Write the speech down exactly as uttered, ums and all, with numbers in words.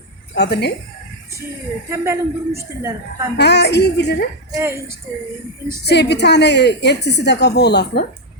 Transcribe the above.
Adı ne? Şey, tembelin durmuş diller. Ha, iyi bilirim. E işte eniştem Şey bir tane e, eltisi de Kabaoğlaklı.